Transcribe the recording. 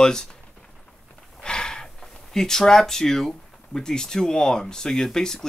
He traps you with these two arms, so you're basically